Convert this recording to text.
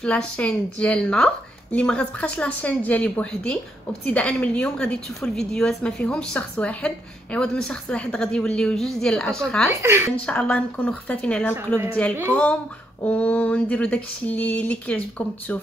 في la chaîne ديالنا اللي ما غتبقاش la chaîne ديالي بوحدي، وابتداء من اليوم غادي تشوفوا الفيديوهات ما فيهمش شخص واحد، عوض من شخص واحد غادي يوليو جوج ديال الأشخاص. ان شاء الله نكونوا خفافين على القلوب ديالكم ونديروا داكشي اللي كيعجبكم تشوفوا.